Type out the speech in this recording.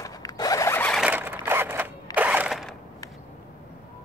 (no speech)